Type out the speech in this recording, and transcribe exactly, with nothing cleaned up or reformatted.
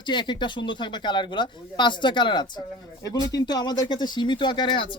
এক একটা সুন্দর থাকবে কালারগুলো, পাঁচটা কালার আছে। এগুলো কিন্তু আমাদের কাছে সীমিত আকারে আছে।